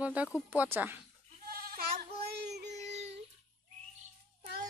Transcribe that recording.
ছাগলটা খুব পচা।